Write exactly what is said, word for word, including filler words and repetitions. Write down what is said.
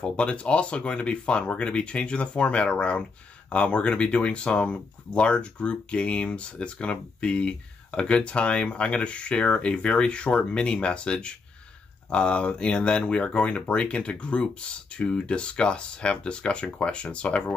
But it's also going to be fun. We're gonna be changing the format around. Um, we're gonna be doing some large group games. It's gonna be a good time. I'm gonna share a very short mini message, uh, and then we are going to break into groups to discuss, have discussion questions. So everyone